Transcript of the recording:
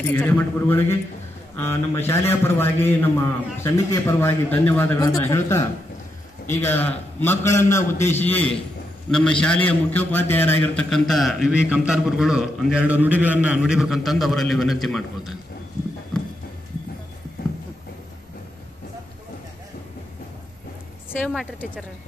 ಹಿರೇಮಠ ಗುರುಗಳಿಗೆ ನಮ್ಮ ಶಾಲೆಯ ಪರವಾಗಿ, ನಮ್ಮ ಸಮಿತಿಯ ಪರವಾಗಿ ಧನ್ಯವಾದಗಳನ್ನು ಹೇಳ್ತಾ, ಈಗ ಮಕ್ಕಳನ್ನ ಉದ್ದೇಶಿಸಿ ನಮ್ಮ ಶಾಲೆಯ ಮುಖ್ಯೋಪಾಧ್ಯಾಯರಾಗಿರ್ತಕ್ಕಂಥ ವಿವೇಕ್ ಕಮ್ತಾರ್ ಗುರುಗಳು ಒಂದೆರಡು ನುಡಿಗಳನ್ನ ನುಡಿಬೇಕಂತಂದು ಅವರಲ್ಲಿ ವಿನಂತಿ ಮಾಡ್ಕೊಳ್ತೇನೆ. ಸೇವ್ ಮಾಡ್ರಿ ಟೀಚರ್.